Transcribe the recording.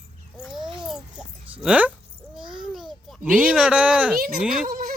ஆ? மீனாடா மீன்.